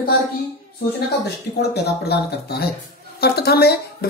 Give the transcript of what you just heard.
प्रकार की सोचने का दृष्टिकोण प्रदान करता है। अर्थात हमें।